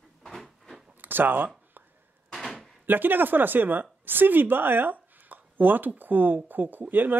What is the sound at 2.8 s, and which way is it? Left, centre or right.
Speech, right.